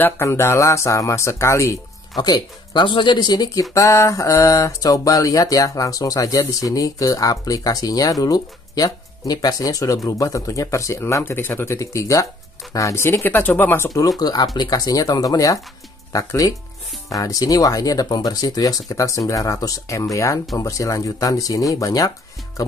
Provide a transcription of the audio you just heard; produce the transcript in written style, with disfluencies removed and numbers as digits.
Kendala sama sekali. Oke, langsung saja di sini kita coba lihat ya, langsung saja di sini ke aplikasinya dulu ya. Ini versinya sudah berubah tentunya versi 6.1.3. Nah, di sini kita coba masuk dulu ke aplikasinya teman-teman ya. Kita klik. Nah, di sini wah ini ada pembersih tuh ya, sekitar 900 MB-an, pembersih lanjutan di sini banyak.